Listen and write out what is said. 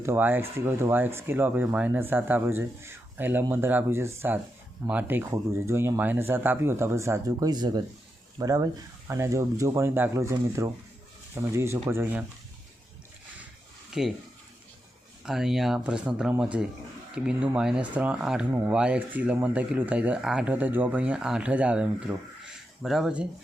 તો વાય એક્સથી કહ્યું તો વાય એક્સ કેટલો આપ્યો છે? -7 આપ્યો છે. અહીં લંબ અંતર આપ્યું છે 7, માટે ખોટું છે. જો અહીંયા -7 આપ્યું હોત તો આપણે સાચું કહી શકત, બરાબર? અને જો બીજો પણ એક દાખલો છે મિત્રો, તમે જોઈ શકો છો અહીંયા કે આ અહીંયા પ્રશ્ન 3માં છે કે બિંદુ -3 8નું વાય એક્સથી લંબ અંતર કેટલું થાય? તો 8 હોય તો જવાબ અહીંયા 8 જ આવે મિત્રો, બરાબર છે?